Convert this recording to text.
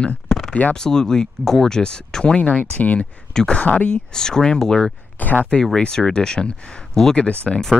The absolutely gorgeous 2019 Ducati Scrambler Cafe Racer Edition. Look at this thing.